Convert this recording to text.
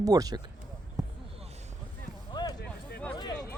Борчик.